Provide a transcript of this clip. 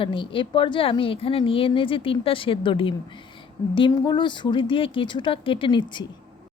নেই। এ পর্যায়ে আমি এখানে নিয়ে নিয়েছি 3টা সেদ্ধ ডিম। ডিমগুলো ছুরি দিয়ে কিছুটা কেটে নিচ্ছি।